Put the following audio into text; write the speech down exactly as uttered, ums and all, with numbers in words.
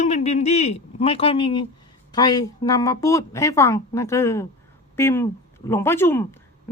ซึ่งเป็นพิมพ์ที่ไม่ค่อยมีใครนำมาพูดให้ฟังนะคือพิมพ์หลวงพ่อชุ่ม